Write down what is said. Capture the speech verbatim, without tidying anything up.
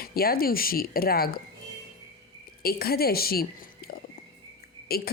या दिवशी राग एखाद्याशी. एखा.